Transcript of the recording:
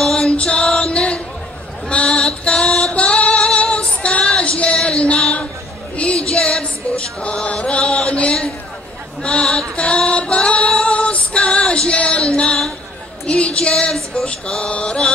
Skończone, Matka Boska Zielna idzie wzgórz koronie. Matka Boska Zielna idzie wzgórz koronie.